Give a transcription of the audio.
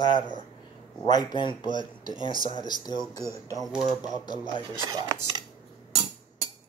Are ripened, but the inside is still good. Don't worry about the lighter spots.